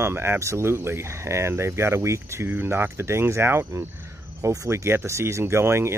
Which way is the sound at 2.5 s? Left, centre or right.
Right.